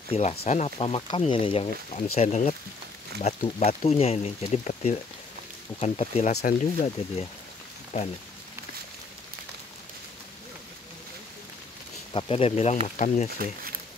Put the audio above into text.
Petilasan apa makamnya nih yang saya dengar batu-batunya ini. Jadi bukan petilasan juga jadi ya. Apa nih? Tapi ada yang bilang makamnya sih.